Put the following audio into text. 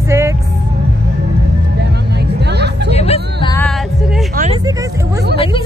6. Damn, I'm 19. It was fast today. Honestly, guys, it was way